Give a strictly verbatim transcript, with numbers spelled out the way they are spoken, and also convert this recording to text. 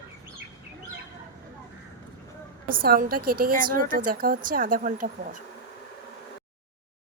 সাউন্ডটা কেটে গেছিলো, তো দেখা হচ্ছে আধা ঘন্টা পর।